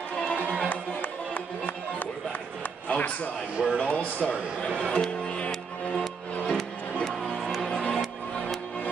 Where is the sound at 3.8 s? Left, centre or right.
Left.